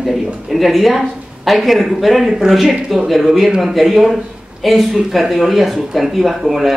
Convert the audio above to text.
Anterior. En realidad hay que recuperar el proyecto del gobierno anterior en sus categorías sustantivas como la